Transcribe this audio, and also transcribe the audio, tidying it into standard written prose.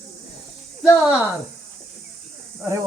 4। अरे।